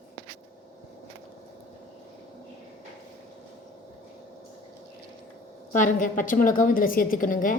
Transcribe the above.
பாருங்கள், பச்சை மிளகாவும் இதில் சேர்த்துக்கணுங்க.